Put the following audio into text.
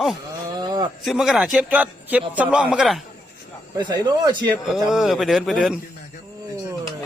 เอ้า ซิมมันกันนะเชฟจอดเชฟสำรองมันกันนะ ไปใส่เนาะเชฟ เออไปเดินไปเดิน โอ้ย